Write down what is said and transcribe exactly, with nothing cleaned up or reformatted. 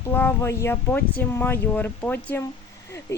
Плаває, потім майор, потім.